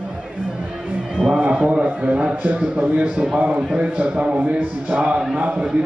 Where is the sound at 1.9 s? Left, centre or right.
Right.